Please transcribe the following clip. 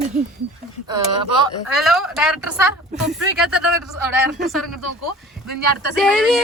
അപ്പൊ hello director sir, തൊപ്പി വെക്കാത്ത ഡയറക്ടർ സാർ ഇങ്ങോട്ട് നോക്കൂ. ഇത് ഇനി അടുത്ത.